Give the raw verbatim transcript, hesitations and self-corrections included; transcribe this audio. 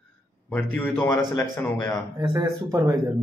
भर्ती हुई तो हमारा सिलेक्शन हो गया। ऐसे सुपरवाइजर।